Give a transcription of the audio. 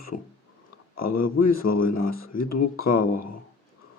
Але визволи нас від лукавого.